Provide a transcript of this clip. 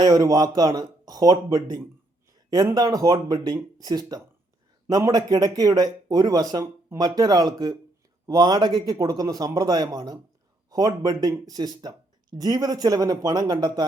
ഒരു വാക്കാണ് hot bedding. എന്താണ് hot bedding system? നമ്മുടെ കിടക്കയുടെ ഒരു വശം മറ്റൊരാൾക്ക് വാടകയ്ക്ക് കൊടുക്കുന്ന സമ്പ്രദായമാണ് hot bedding system. ജീവിത ചെലവിന് പണം കണ്ടെത്താൻ.